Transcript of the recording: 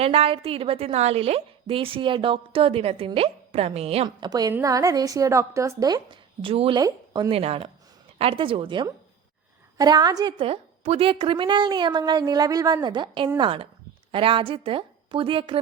2024 ദേശീയ ഡോക്ടർ ദിനത്തിന്റെ പ്രമേയം. അപ്പോൾ എന്നാണ് ദേശീയ doctors day? July 1-നാണ്. അടുത്ത ചോദ്യം, രാജ്യത്ത് പുതിയ ക്രിമിനൽ നിയമങ്ങൾ നിലവിൽ വന്നത് എന്നാണ്? രാജ്യത്ത് പുതിയ